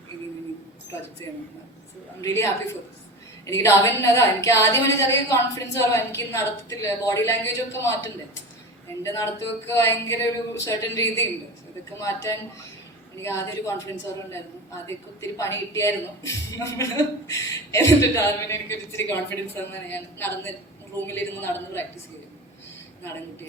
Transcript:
ഇനി ഇനി പ്രോജക്ട്സ് ചെയ്യണം. So I am really happy for this. എനിക്ക് ഡാർവിൻ, അതാ എനിക്ക് ആദ്യം ഒരു ചെറിയ കോൺഫിഡൻസ് കുറവാ. എനിക്ക് നടത്തത്തില്ല, ബോഡി ലാംഗ്വേജ് ഒക്കെ മാറ്റണ്ടേ? എന്റെ നടത്തമൊക്കെ ഭയങ്കര ഒരു സർട്ടൻ രീതിയുണ്ട്. So ഇതൊക്കെ മാറ്റാൻ എനിക്ക് ആദ്യം ഒരു കോൺഫിഡൻസ് കുറവുണ്ടായിരുന്നു. ആദ്യമൊക്കെ ഒത്തിരി പണി കിട്ടിയായിരുന്നു. എന്നിട്ട് ഡാർവിൻ എനിക്ക് ഇച്ചിരി കോൺഫിഡൻസ് തന്നെ. ഞാൻ നടന്ന് റൂമിലിരുന്ന് നടന്ന് പ്രാക്ടീസ് ചെയ്യും, നാടൻ കുട്ടി.